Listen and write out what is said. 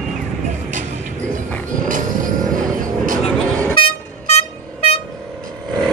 (no speech)